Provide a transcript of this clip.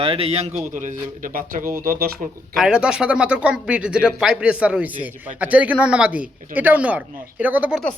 আর এটা ইয়াং কবুতর, এই যে এটা বাচ্চা কবুতর, 10 পর। আর এটা 10 পাতার মাত্র কমপ্লিট, যেটা পাইপ রেসার রয়েছে। জি, pipe। আচ্ছা, এটা কি নর না মাদি? এটা এটাও নর। নর। এটা কত পড়তেছে?